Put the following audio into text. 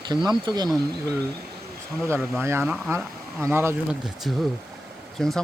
경남 쪽에는 이걸 산호자를 많이 안 알아주는데 저 경상.